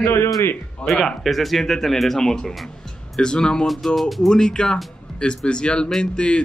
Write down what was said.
Johnny. Oiga, ¿qué se siente tener esa moto, hermano? Es una moto única, especialmente.